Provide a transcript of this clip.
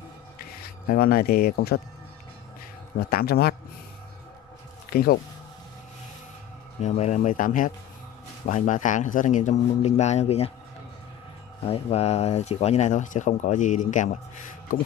Cái con này thì công suất là 800W, kinh khủng. 18 Hz, bảo hành 3 tháng, sản xuất 2003 nha quý vị nhá. Đấy, và chỉ có như này thôi chứ không có gì đính kèm cả. Cũng.